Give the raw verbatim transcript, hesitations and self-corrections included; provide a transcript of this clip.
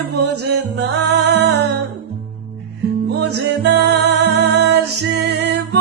বোঝে না, বোঝে না সে।